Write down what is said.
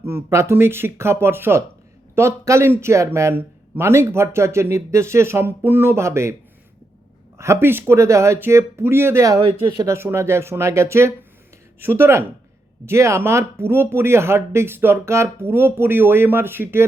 প্রাথমিক শিক্ষা পর্ষদ তৎকালীন চেয়ারম্যান মানিক ভট্টাচার্যের নির্দেশে সম্পূর্ণভাবে হাপিস করে দেওয়া হয়েছে, পুড়িয়ে দেওয়া হয়েছে, সেটা শোনা গেছে। সুতরাং যে আমার পুরোপুরি হার্ড ডিস্ক দরকার, পুরোপুরি ওএমআর শিটের।